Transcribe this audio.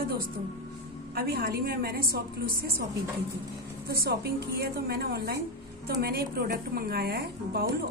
दोस्तों, अभी हाल ही में मैंने शॉपक्लूज से शॉपिंग की थी। तो शॉपिंग की है तो मैंने ऑनलाइन, तो मैंने एक प्रोडक्ट मंगाया है, बाउल।